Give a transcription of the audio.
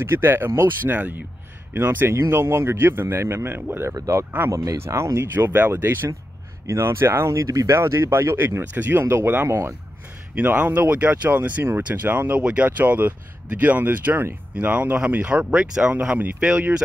To get that emotion out of you. You know what I'm saying? You no longer give them that. Man, whatever, dog. I'm amazing. I don't need your validation. You know what I'm saying? I don't need to be validated by your ignorance because you don't know what I'm on. You know, I don't know what got y'all in the semen retention. I don't know what got y'all to get on this journey. You know, I don't know how many heartbreaks. I don't know how many failures.